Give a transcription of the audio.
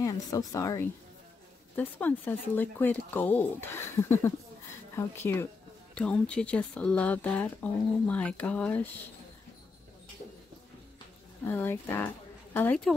I am so sorry. This one says liquid gold. How cute. Don't you just love that? Oh my gosh. I like that. I like to